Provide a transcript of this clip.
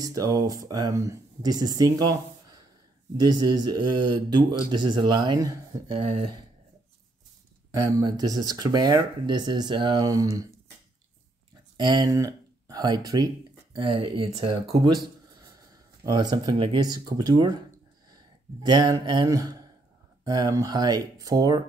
Of this is single, this is this is a line, this is square, this is N high 3, it's a kubus or something like this, cubature. Then N high 4.